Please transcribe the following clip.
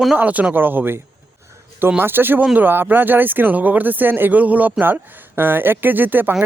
আলোচনা করা হবে। তো মাছ চাষি বন্ধুরা, আপনারা যারা স্ক্রিনে লক্ষ্য করতেছেন, এগুলো হলো আপনার 1 কেজিতে পাঙ্গাস।